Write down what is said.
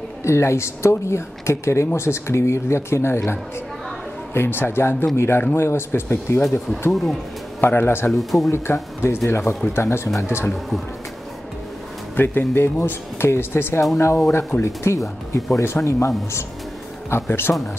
La historia que queremos escribir de aquí en adelante, ensayando mirar nuevas perspectivas de futuro para la salud pública desde la Facultad Nacional de Salud Pública. Pretendemos que este sea una obra colectiva y por eso animamos a personas.